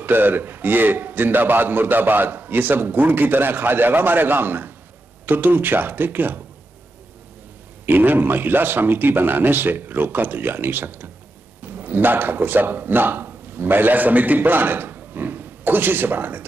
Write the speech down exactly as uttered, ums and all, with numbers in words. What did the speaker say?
ये जिंदाबाद मुर्दाबाद, ये सब गुण की तरह खा जाएगा हमारे गांव में। तो तुम चाहते क्या हो? इन्हें महिला समिति बनाने से रोका तो जा नहीं सकता। ना ठाकुर साहब ना, महिला समिति बनाने दो, खुशी से बनाने दो।